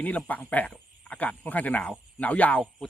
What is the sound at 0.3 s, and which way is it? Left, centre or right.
Speech, left.